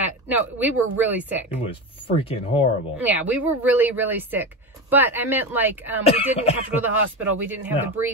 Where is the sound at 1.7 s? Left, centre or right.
Centre.